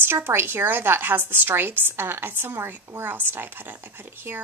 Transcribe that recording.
Strip right here that has the stripes, it's somewhere, where else did I put it? I put it here.